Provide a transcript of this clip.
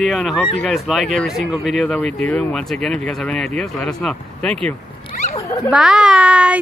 And I hope you guys like every single video that we do. And once again, if you guys have any ideas, let us know. Thank you. Bye.